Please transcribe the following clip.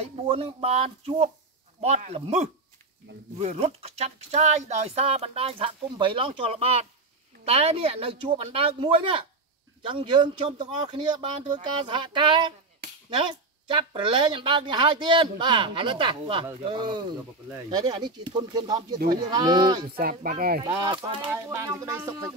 4ហ្នឹងបានជួបបទល្មើសវារត់ខ្ចាត់ខ្ចាយដោយសារបណ្ដាញសហគមន៍ព្រៃឡង់ចុះល្បាតតែនេះនៅជួបអណ្ដើកមួយនេះអញ្ចឹងយើងខ្ញុំទាំងអស់គ្នាបានធ្វើការសហការណាចាប់ប្រឡែងអណ្ដើកនេះហើយទៀតបាទឥឡូវតាបាទអឺតែនេះអានេះជាធនធានធម្មជាតិរបស់យើងហើយ សាប់បាត់ហើយ បាទសូមឲ្យបានសេចក្តីសុខ។